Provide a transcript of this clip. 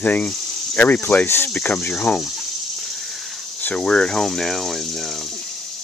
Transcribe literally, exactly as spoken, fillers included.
Every place becomes your home. So we're at home now, and uh,